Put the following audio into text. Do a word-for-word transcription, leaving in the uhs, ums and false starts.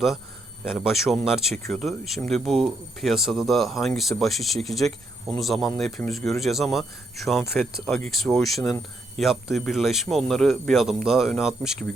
Yani başı onlar çekiyordu. Şimdi bu piyasada da hangisi başı çekecek, onu zamanla hepimiz göreceğiz ama şu an F E T, A G X ve Ocean'ın yaptığı birleşme onları bir adım daha öne atmış gibi.